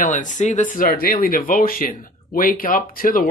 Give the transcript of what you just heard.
LNC. This is our daily devotion, Wake Up to the